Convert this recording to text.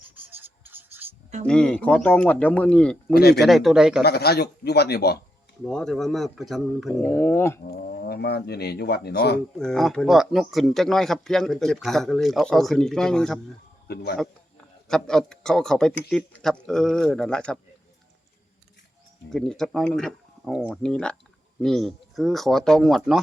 นี่ขอต่องวด เดี๋ยวมื้อนี้จะได้ตัวใดก็ มากระทายกอยู่วัดนี่บ่ บ่ แต่ว่ามาประจำเพิ่น โอ้ อ๋อ มาอยู่นี่ อยู่วัดนี่เนาะ ส่ง เอา เพิ่น พ่อยกขึ้นจักหน่อยครับ เพียง เพิ่นเจ็บขาก็เลย เอาขึ้นอีกหน่อยหนึ่งครับ ขึ้นวัด เอา ครับ เอาเข้าไปติดๆ ครับ เออ นั่นละครับ ขึ้นอีกสักหน่อยหนึ่งครับ โอ้ นี่ละ นี่คือขอต่องวดเนาะ